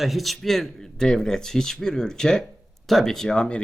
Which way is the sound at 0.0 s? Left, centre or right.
Centre.